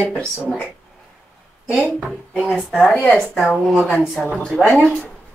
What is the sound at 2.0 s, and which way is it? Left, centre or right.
Speech, centre.